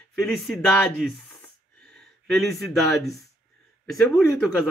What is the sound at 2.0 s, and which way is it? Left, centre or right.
Speech, centre.